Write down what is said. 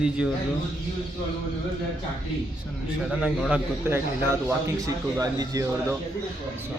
ಗಾಂಧೀಜಿಯವ್ರದ್ದು. So ಸಡನ್ನಾಗಿ ನೋಡೋಕೆ ಗೊತ್ತೇ ಆಗಲಿಲ್ಲ. ಅದು ವಾಕಿಂಗ್ ಸ್ಟಿಕ್ಕು ಗಾಂಧೀಜಿಯವ್ರದ್ದು. ಸೊ.